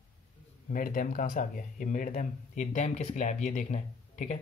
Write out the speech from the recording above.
Made them कहाँ से आ गया ये मेड देम, ये देम किसके लिए ये देखना है, ठीक है।